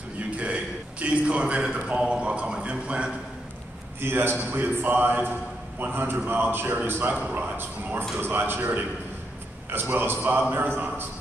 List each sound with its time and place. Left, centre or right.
0.4 s a man's voice: right
4.0 s a man's voice: right